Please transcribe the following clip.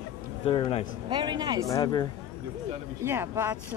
Very nice. Very nice. May I have your... Yeah, but.